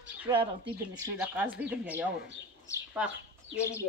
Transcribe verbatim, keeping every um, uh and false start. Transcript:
Şuranın dibini şöyle kazdıydım ya yavrum. Bak yeni.